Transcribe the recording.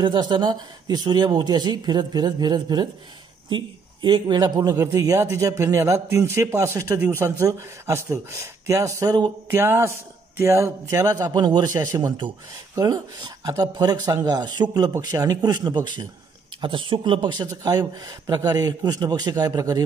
फिरत असताना ती सूर्याभोवती अशी फिरत फिरत फिरत फिरत ती एक वेळा पूर्ण करते. या तिच्या फिरण्याला 365 दिवसांचं असतं. त्यालाच आपण वर्ष असे म्हणतो. कळलं? आता फरक सांगा शुक्ल पक्ष आणि कृष्ण पक्ष. आता शुक्ल पक्षाचं काय प्रकार आहे, कृष्ण पक्ष काय प्रकार आहे?